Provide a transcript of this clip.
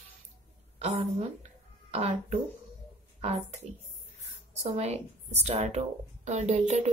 R1, R2, R3. So my start delta.